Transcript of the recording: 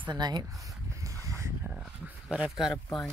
The night, but I've got a bunch.